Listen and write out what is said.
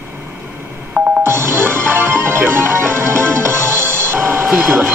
オッケーオッケー。次出し。